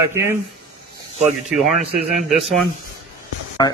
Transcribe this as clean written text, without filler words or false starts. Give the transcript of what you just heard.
Back in, plug your two harnesses in, this one. All right,